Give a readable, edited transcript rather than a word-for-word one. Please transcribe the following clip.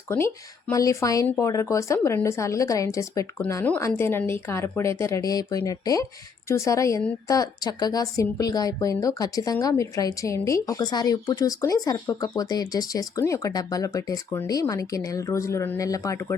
మళ్ళీ fine powder కోసం 2 సార్లుగా grind చేసి పెట్టుకున్నాను. అంతేనండి, కారపొడి అయితే రెడీ అయిపోయినట్టే. చూసారా ఎంత చక్కగా సింపుల్గా అయిపోయిందో. ఖచ్చితంగా మీరు ట్రై చేయండి. ఒకసారి ఉప్పు చూసుకుని సరిపోకపోతే అడ్జస్ట్ చేసుకుని ఒక డబ్బాలో పెట్టేసుకోండి. మనకి నెల రోజులు 2 నెలల పాటు కూడా.